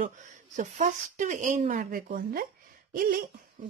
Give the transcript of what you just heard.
So first ಏನ್ ಮಾಡಬೇಕು ಅಂದ್ರೆ ಇಲ್ಲಿ.